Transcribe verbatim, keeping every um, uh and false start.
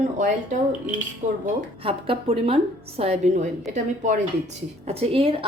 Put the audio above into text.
অয়েলটাও use করব, half cup পরিমাণ soybean oil, এটা আমি পরে দিচ্ছি। আচ্ছা, এর।